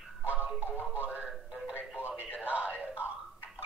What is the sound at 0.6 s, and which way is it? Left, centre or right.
Music, right.